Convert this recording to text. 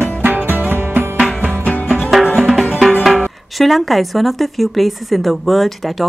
Sri Lanka is one of the few places in the world that